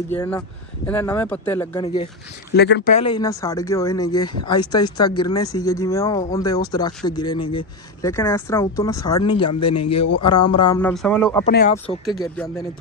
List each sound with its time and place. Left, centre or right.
0.1 s speech: centre
2.5 s speech: left; by 9.5 s centre
9.5 s speech: left
9.8 s speech: centre
10.9 s speech: centre
11.4 s speech: left